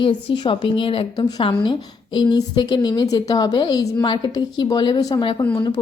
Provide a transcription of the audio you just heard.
এসেছি শপিংয়ের একদম সামনে। এই নিচ থেকে নেমে যেতে হবে। এই মার্কেটটাকে কী বলে বেশ আমার এখন মনে।